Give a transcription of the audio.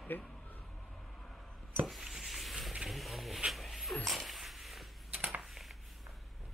え？何考え。